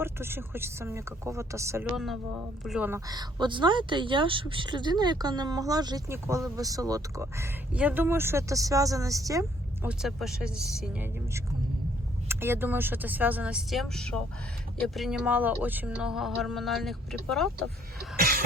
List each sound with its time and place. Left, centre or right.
0.0 s speech: centre
18.2 s cough: right